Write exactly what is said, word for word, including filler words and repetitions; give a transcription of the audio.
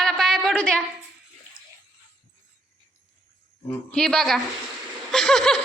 मला पाय पडू द्या. ही बघा.